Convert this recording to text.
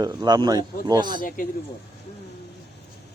লাভ নাই, লস। 1 কেজির উপর।